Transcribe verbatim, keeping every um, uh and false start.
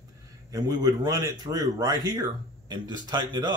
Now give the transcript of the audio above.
And we would run it through right here and just tighten it up.